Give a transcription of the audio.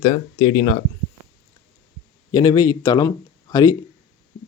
தேடினார். எனவே இத்தலம் ஹரி.